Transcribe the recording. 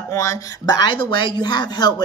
On. But either way, you have help.